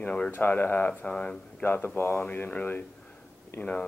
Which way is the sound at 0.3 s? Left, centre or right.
Left.